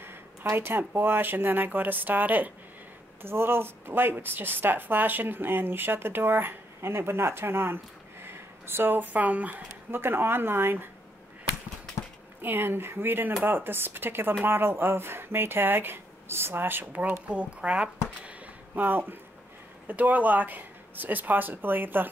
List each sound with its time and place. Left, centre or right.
0.0 s speech: right
3.2 s speech: right
9.8 s speech: right
12.4 s speech: right
17.3 s speech: right
18.8 s speech: right